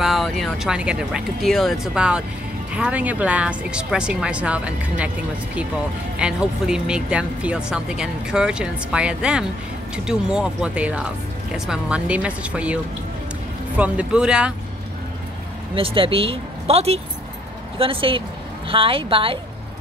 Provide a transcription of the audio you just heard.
About, you know, trying to get a record deal. It's about having a blast, expressing myself and connecting with people, and hopefully make them feel something and encourage and inspire them to do more of what they love. That's my Monday message for you. From the Buddha, Mr. B. Balti, you gonna say hi, bye?